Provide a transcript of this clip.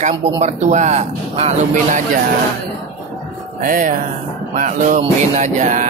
Kampung mertua, maklumin aja. Maklumin aja.